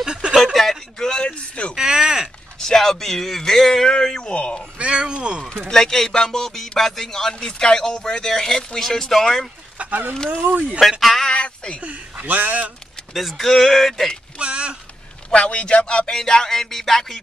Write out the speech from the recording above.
But that good stew shall be very warm. Very warm. Like a bumblebee buzzing on the sky over their heads, we should storm. Hallelujah. But I say, well, this good day. Well, while we jump up and down and be back, we